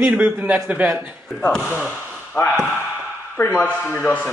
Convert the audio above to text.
Need to move to the next event. Oh. All right. Pretty much it's gonna be real simple.